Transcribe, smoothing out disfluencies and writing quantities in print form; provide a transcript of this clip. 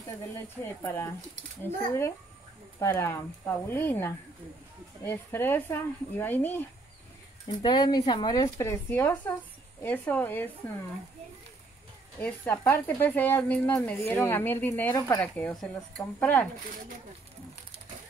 De leche para Ensure, para Paulina. Es fresa y vainilla. Entonces, mis amores preciosos, eso es aparte, pues ellas mismas me dieron a mí el dinero para que yo se los comprara.